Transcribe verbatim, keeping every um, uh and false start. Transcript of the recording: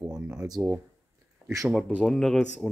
Worden. Also ist schon was Besonderes. Und